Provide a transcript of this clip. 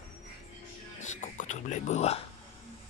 Сколько тут, блядь, было?